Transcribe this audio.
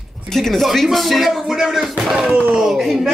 Kicking his feet and shit. Whenever there's Oh.